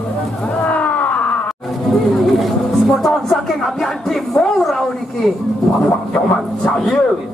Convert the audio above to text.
Semeton saking Abian Timur rauh niki. Bapak Nyoman Jaya.